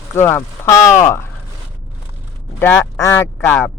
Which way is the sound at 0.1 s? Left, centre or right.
Centre.